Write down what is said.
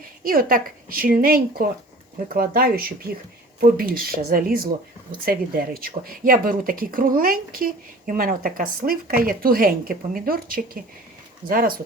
І отак щільненько викладаю, щоб їх побільше залізло у це відеречко. Я беру такі кругленькі, і в мене отака сливка є, тугенькі помідорчики. Зараз.